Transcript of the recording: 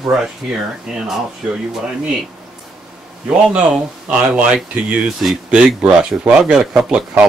Brush here, and I'll show you what I mean. You all know I like to use these big brushes. Well, I've got a couple of colors.